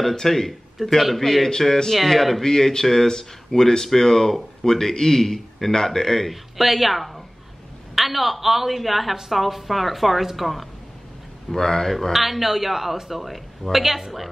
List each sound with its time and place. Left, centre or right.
0.1 s speech: centre
0.8 s a man's voice: centre
1.2 s a woman's voice: centre
2.4 s speech: centre
6.6 s a woman's voice: centre
11.5 s speech: centre
12.1 s a woman's voice: centre